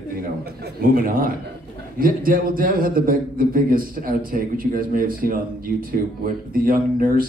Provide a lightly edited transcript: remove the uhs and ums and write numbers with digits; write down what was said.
You know, moving on. Deb had the biggest outtake, which you guys may have seen on YouTube, with the young nurse.